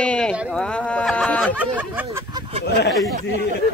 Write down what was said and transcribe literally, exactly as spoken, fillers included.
Wah.